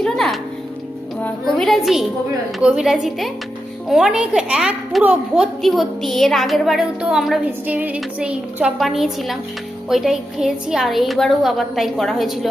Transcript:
না কবিরাজিতে অনেক এক পুরো ভর্তি ভর্তি। এর আগের বারেও তো আমরা ভেজিটেবলস এই চপ বানিয়েছিলাম, ওইটাই খেয়েছি। আর এইবারেও আবার তাই করা হয়েছিল।